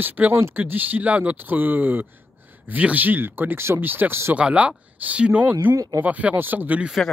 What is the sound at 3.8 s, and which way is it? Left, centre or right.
Speech, right.